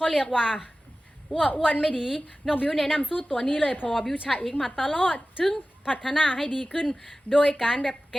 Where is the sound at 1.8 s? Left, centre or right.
Centre.